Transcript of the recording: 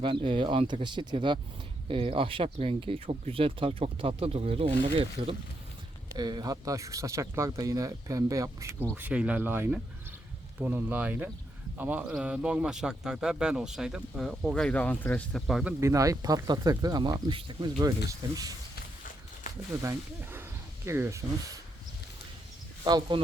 Ben antrasit ya da ahşap rengi çok güzel, çok tatlı duruyordu. Onları yapıyordum. Hatta şu saçaklar da yine pembe yapmış bu şeylerle aynı. Bununla aynı. Ama normal şartlarda ben olsaydım orayı da antrasit yapardım. Binayı patlatırdı ama müşterimiz böyle istemiş. Buradan giriyorsunuz. Balkonu.